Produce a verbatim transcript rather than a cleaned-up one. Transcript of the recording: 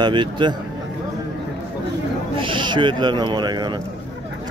Bu yerda shvedlardan bor ekan.